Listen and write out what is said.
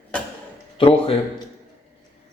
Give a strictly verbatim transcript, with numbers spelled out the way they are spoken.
Трохи.